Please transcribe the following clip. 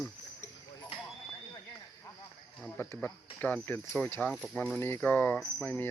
การปฏิบัติการเปลี่ยนโซ่ช้างตกมันวันนี้ก็ไม่มี